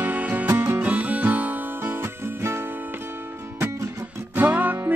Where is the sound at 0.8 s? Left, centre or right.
Right.